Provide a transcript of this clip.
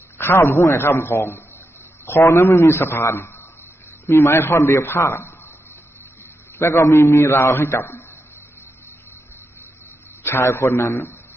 ข้ามห้วยข้ามคลอง คลองนั้นไม่มีสะพาน มีไม้ท่อนเดียวพาด แล้วก็มีราวให้จับ ชายคนนั้น